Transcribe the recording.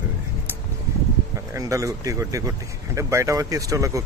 ఎండలు కొట్టి కొట్టి కొట్టి అంటే బయట వర్క్ చేసేటోళ్ళకు.